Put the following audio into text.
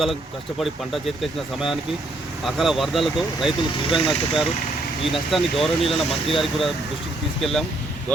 కష్టపడి పంట చేతికొచ్చిన సమయానికి అకాల వరదలతో రైతులు తీవ్రంగా నష్టపోయారు. ఈ నష్టాన్ని గౌరవనీయులైన మంత్రి గారికి కూడా దృష్టికి తీసుకెళ్లాం.